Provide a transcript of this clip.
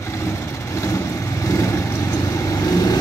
(no speech)